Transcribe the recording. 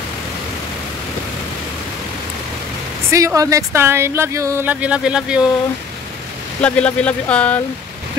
See you all next time. Love you, love you, love you, love you. Love you, love you, love you all.